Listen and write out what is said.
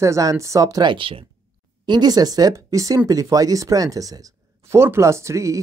And subtraction. In this step, we simplify these parentheses. 4 plus 3.